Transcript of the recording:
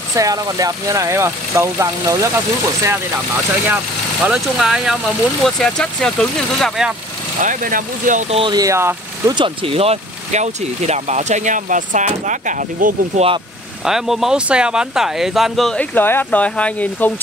Xe nó còn đẹp như này mà, đầu rằng đầu các thứ của xe thì đảm bảo cho anh em. Và nói chung là anh em mà muốn mua xe chất, xe cứng thì cứ gặp em. Đấy, bên em Vũ Duy ô tô thì cứ chuẩn chỉ thôi, keo chỉ thì đảm bảo cho anh em, và xa giá cả thì vô cùng phù hợp. Đấy, một mẫu xe bán tải Ranger XLS đời 2000.